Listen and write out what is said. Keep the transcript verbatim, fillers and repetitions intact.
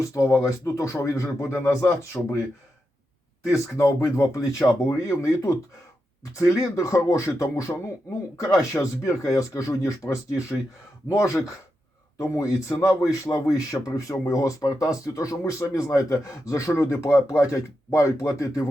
Чувствовалось, ну то що він же буде назад, щоб тиск на обидва плеча був рівний. І тут циліндр хороший, тому що ну, ну, краща збірка, я скажу, ніж простіший ножик. Тому і ціна вийшла вища при всьому його спартанстві. То що ми ж самі знаєте, за що люди платять, мають платити в.